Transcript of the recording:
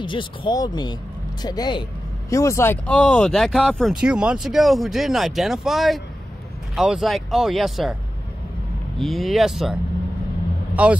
He just called me today. He was like, oh, that cop from 2 months ago who didn't identify? I was like, oh, yes, sir. Yes, sir. I was